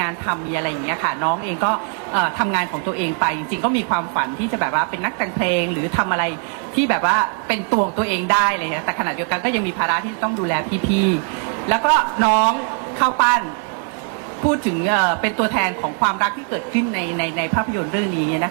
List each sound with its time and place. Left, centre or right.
0.0 s a woman's voice: right
14.4 s a woman's voice: right